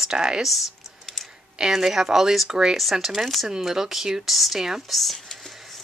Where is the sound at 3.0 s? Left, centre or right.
Centre.